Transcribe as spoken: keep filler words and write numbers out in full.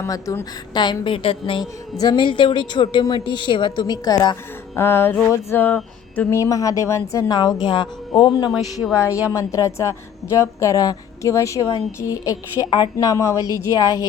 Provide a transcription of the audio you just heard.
कामातून टाईम भेटत नाही. जमेल तेवढी छोटी मोठी सेवा तुम्ही करा. रोज तुम्ही महादेवांचं नाव घ्या, ओम नमः शिवाय या मंत्राचा जप करा किंवा शिवांची एकशे आठ नामावली जी आहे.